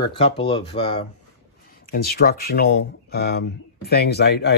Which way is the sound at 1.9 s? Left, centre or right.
Left.